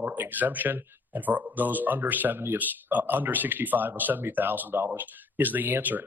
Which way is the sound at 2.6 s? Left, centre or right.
Right.